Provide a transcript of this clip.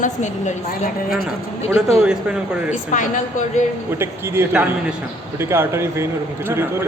মেডুলারিসটা। না না, ওটা তো স্পাইনাল কর্ডের। স্পাইনাল কর্ডের। ওটা কি দিয়ে? টার্মিনেশন। ওটা কি আর্টারি, when, ওরকম কিছু দিয়ে তৈরি?